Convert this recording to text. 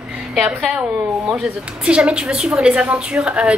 Et après on mange les autres. Si jamais tu veux suivre les aventures